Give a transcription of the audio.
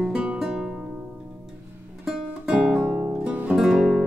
(no speech)